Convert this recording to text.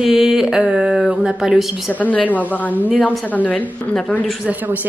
On a parlé aussi du sapin de Noël, on va avoir un énorme sapin de Noël. On a pas mal de choses à faire aussi.